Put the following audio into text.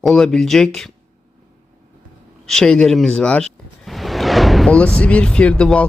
Olabilecek şeylerimiz var. Olası bir Fear the.